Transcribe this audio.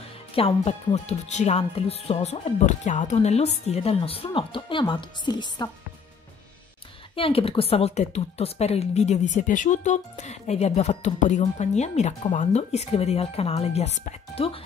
che ha un pack molto luccicante, lussuoso e borchiato nello stile del nostro noto e amato stilista. E anche per questa volta è tutto, spero il video vi sia piaciuto e vi abbia fatto un po' di compagnia. Mi raccomando, iscrivetevi al canale, vi aspetto.